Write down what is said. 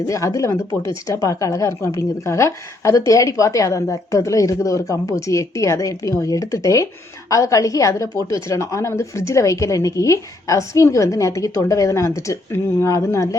அதில் வந்து போட்டு வச்சுட்டா பார்க்க அழகாக இருக்கும் அப்படிங்கிறதுக்காக அதை தேடி பார்த்தேன். அது அந்த அர்த்தத்தில் இருக்குது. ஒரு கம்பு வச்சு எட்டி அதை எப்படியும் எடுத்துகிட்டே அதை கழுகி அதில் போட்டு வச்சிடணும். ஆனால் வந்து ஃப்ரிட்ஜில் வைக்கல இன்றைக்கி. அஸ்வினுக்கு வந்து நேற்றுக்கு தொண்டை வேதனை வந்துட்டு, அதனால.